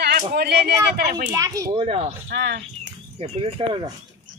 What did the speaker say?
కోళ్ళు ఏం చేస్తారా పోయి? కోడా? ఎప్పుడు తెస్తారా?